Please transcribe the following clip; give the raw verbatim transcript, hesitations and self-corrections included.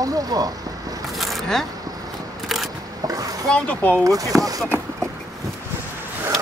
Warmed up what? Huh? Warmed up or work it faster.